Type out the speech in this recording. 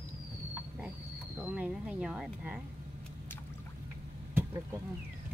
Đây, con này nó hơi nhỏ em thả. Được con.